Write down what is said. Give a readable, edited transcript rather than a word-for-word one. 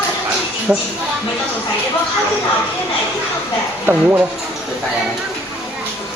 ไม่ต้องสงสัยเลยว่าข้าจะหนาวแค่ไหนที่ทำแบบ ตั้งหูนะ เป็นไป